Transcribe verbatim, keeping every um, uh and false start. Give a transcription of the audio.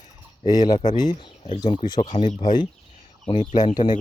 এই এলাকারই একজন কৃষক হানিফ ভাই, উনি প্ল্যান্টেন।